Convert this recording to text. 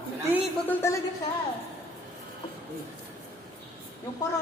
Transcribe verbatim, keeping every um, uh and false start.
Hindi, putol talaga siya. Yung parang.